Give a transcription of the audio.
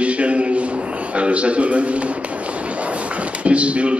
And resettlement, peace building.